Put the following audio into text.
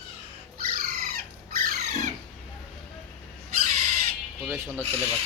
খুবই সুন্দর ছেলে পাখি।